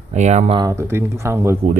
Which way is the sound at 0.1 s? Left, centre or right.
Right.